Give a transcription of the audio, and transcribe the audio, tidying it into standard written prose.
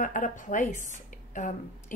At a place.